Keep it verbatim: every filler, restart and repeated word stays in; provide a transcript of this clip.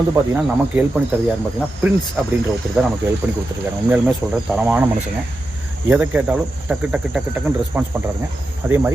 வந்து பார்த்தீங்கன்னா நமக்கு ஹெல்ப் பண்ணி தரது யாருன்னு பார்த்தீங்கன்னா பிரின்ஸ் அப்படின்ற ஒருத்தர் தான் நமக்கு ஹெல்ப் பண்ணி கொடுத்துருக்காரு. உண்மையாலுமே சொல்கிற தரமான மனுஷங்க. எதை கேட்டாலும் டக்கு டக்கு டக்கு டக்குன்னு ரெஸ்பான்ஸ் பண்ணுறாருங்க. அதே மாதிரி.